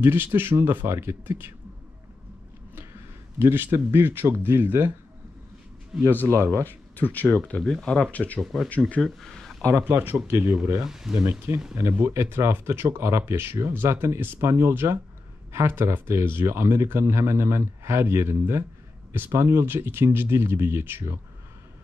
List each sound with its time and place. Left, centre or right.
0.0 s speech: right
3.3 s speech: right
6.2 s speech: right
6.6 s speech: left
8.4 s speech: centre
8.6 s speech: centre
9.0 s a sound: centre
9.8 s speech: right
10.8 s speech: centre
11.2 s speech: right